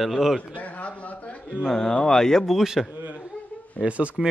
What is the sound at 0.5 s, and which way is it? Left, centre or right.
Speech, left.